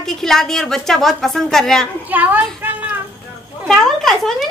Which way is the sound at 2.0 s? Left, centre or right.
Right.